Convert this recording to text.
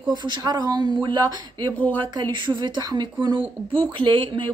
يكوفوا شعرهم ولا يبغوا هكا les cheveux تاعهم يكونوا bouclés، ما.